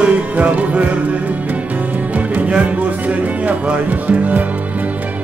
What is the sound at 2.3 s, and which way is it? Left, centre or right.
Music, right.